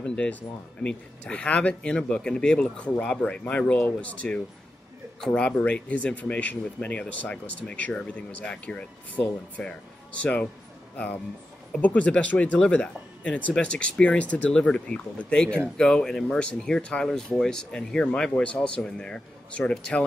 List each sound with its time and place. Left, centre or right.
0.0 s speech: centre
11.7 s speech: centre